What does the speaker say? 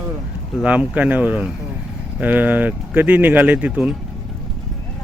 लांबकाण्यावरून. कधी निघाले तिथून?